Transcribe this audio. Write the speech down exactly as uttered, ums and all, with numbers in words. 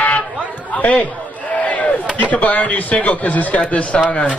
Hey, you can buy our new single because it's got this song on it.